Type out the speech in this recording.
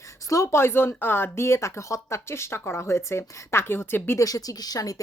Slow poison দিয়ে তাকে হত্যার চেষ্টা করা হয়েছে, তাকে হচ্ছে বিদেশে চিকিৎসা নিতে।